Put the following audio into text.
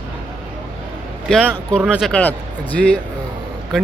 त्या कोरोनाच्या काळात जी.